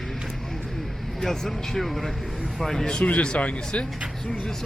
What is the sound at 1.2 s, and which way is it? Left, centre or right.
Speech, centre.